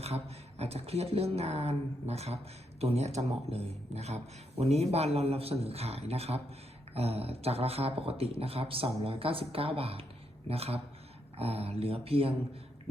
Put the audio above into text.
ครับ อาจจะเครียดเรื่องงานนะครับ ตัวนี้จะเหมาะเลยนะครับ วันนี้บานลอนเราเสนอขายนะครับ จากราคาปกตินะครับ 299 บาทนะครับ เหลือเพียง